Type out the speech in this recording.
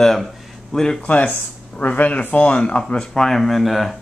Leader Class Revenge of the Fallen Optimus Prime and